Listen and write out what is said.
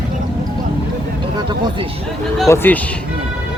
এটা 25। 25।